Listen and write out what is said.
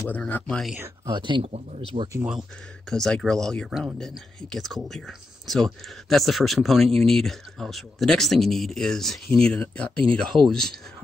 Whether or not my tank warmer is working well, because I grill all year round and it gets cold here. So that's the first component you need. The next thing you need is you need a hose.